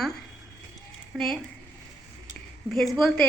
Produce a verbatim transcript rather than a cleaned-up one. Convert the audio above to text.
মানে ভেজ বলতে।